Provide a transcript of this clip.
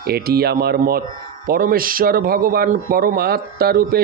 এটি আমার মত। পরমেশ্বর ভগবান পরমাত্মা রূপে।